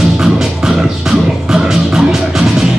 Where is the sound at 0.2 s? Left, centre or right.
Centre.